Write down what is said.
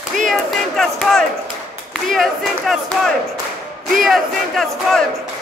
Wir sind das Volk! Wir sind das Volk! Wir sind das Volk!